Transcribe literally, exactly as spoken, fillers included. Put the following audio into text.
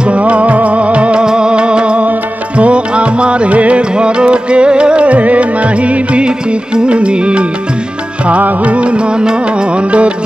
ঘৰ, ও আমার হে ঘরকে নাহিবি টুকুনি, শাহু ননন্দ।